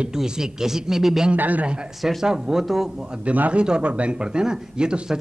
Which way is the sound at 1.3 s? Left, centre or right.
Right.